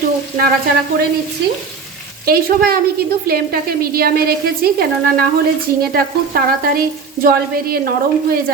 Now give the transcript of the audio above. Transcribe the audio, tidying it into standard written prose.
একটু নাড়াচাড়া করে নিচ্ছি। এই সময় আমি কিন্তু ফ্লেমটাকে মিডিয়ামে রেখেছি, কেননা না হলে ঝিঙেটা খুব তাড়াতাড়ি জল বেরিয়ে নরম হয়ে যায়।